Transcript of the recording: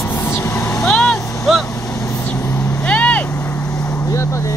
Moço! Ei! Eu ia fazer.